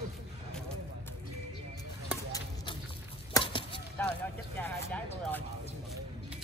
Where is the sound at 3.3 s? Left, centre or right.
Centre.